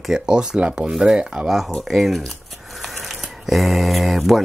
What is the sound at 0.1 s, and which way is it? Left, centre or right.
Speech, centre.